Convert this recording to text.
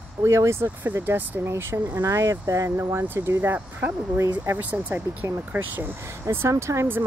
We always look for the destination, and I have been the one to do that probably ever since I became a Christian. And sometimes in